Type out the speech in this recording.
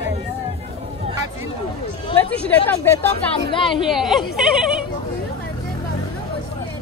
Wetin she dey talk, dey talk am now here.